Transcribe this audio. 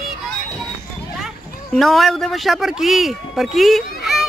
No, heu de baixar per aquí. Per aquí.